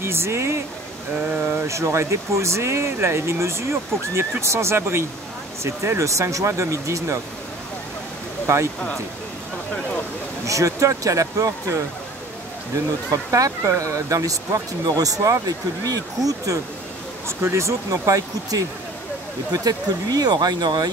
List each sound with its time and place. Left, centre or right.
0.0 s speech: right
1.3 s speech: right
1.7 s speech: right
8.5 s speech: right
10.4 s speech: right
13.1 s speech: right
17.4 s speech: right
17.9 s speech: right
19.5 s speech: right